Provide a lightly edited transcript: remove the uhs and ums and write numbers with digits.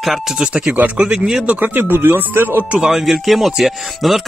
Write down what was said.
kart czy coś takiego, aczkolwiek niejednokrotnie budując też odczuwałem wielkie emocje. No na przykład